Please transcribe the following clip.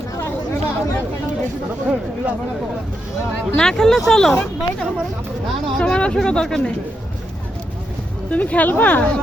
না খেললে চলো, সময় নষ্ট করার দরকার নেই। তুমি খেলবা?